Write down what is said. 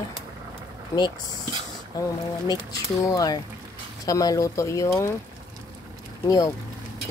Mix ang mga mixture sa maluto yung niyog.